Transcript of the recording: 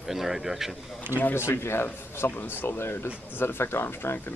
in the right direction. I mean, obviously, if you have something that's still there, does that affect arm strength?